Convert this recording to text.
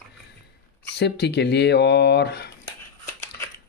Safety के लिए। और।